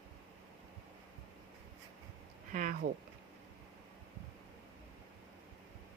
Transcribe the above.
56